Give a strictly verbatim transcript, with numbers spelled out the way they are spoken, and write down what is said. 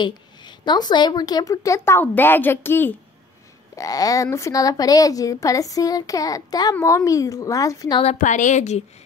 Não sei porque, porque tá o Dead aqui. É, no final da parede. Parece que é até a Mommy lá no final da parede.